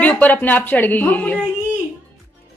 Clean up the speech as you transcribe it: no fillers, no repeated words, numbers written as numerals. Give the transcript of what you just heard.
ऊपर अपने आप चढ़ गई है।